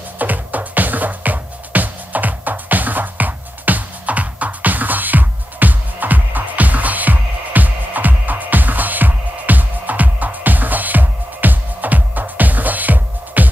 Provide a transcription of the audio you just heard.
(no speech)